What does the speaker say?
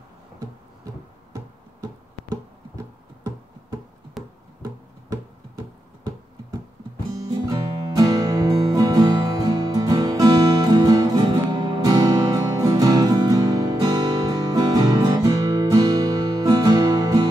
(no speech)